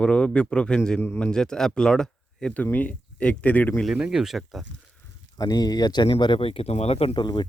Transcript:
बरोबर बिप्रोफेन्झिन म्हणजेच ॲप्लॉड हे तुम्ही 1 ते 1.5 मिलीनं घेऊ शकता आणि याच्याने बऱ्यापैकी तुम्हाला कंट्रोल भेटेल.